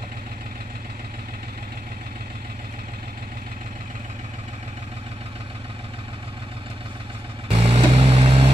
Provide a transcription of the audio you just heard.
(no speech)